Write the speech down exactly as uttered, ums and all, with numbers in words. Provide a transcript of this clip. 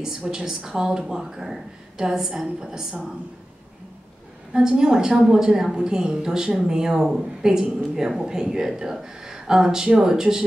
Which is called Walker, does end with a song. 那今天晚上播这两部电影都是没有背景音乐或配乐的，嗯，只有就是。